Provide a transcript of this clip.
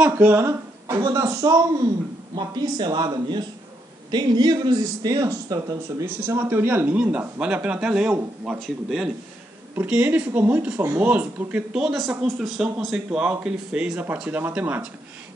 Bacana, eu vou dar só uma pincelada nisso. Tem livros extensos tratando sobre isso. Isso é uma teoria linda, vale a pena até ler o artigo dele, porque ele ficou muito famoso porque toda essa construção conceitual que ele fez a partir da matemática.